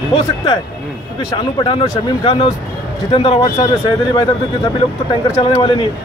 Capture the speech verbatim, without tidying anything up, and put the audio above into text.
हो सकता है, क्योंकि शानू पठान और शमीम खान और जितेंद्र आव्हाड साहब या सैयद अली भाई साहब, तो सभी लोग तो टैंकर चलाने वाले नहीं।